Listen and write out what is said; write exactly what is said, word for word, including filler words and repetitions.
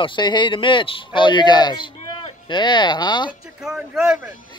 Say hey to Mitch, all you guys. Yeah, huh? Get your car and drive it.